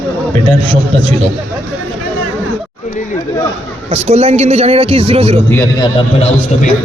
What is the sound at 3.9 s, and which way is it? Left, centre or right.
A man's voice, right.